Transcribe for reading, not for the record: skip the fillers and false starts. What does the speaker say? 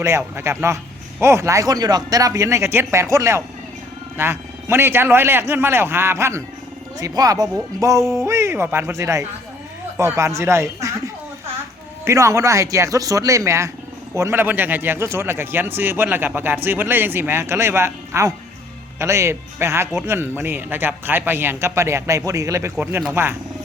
แล้วนะครับเนาะโอ้หลายคนอยู่ดอกแต่รับเห็นในก็7-8คนแล้ว นะเมื่อนี้อาจารย์ร้อยแรกเงินมาแล้ว5,000สิพ่อบ่บุบ่วิว่าปานเพิ่นสิได้ บ่ปานสิได้ พี่น้องเพิ่นว่าให้แจกสดๆเลยแหมโอนมาแล้วเพิ่นอยากให้แจกสดๆแล้วก็เขียนชื่อเพิ่นแล้วก็ประกาศชื่อเพิ่นเลยจังซี่แหมก็เลยว่าเอา ก็เลยไปหากดเงินมื้อนี้นะครับขายปลาแห้งกับปลาแดกได้พอดีก็เลยไปกดเงินออกมา